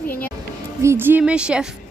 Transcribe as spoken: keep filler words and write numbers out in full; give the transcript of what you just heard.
Widzimy się w